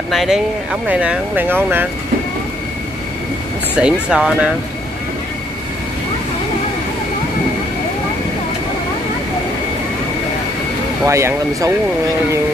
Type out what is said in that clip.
Này đi, ống này nè, ống này ngon nè. Xịn sò nè. Qua dặn tâm sú nhiêu.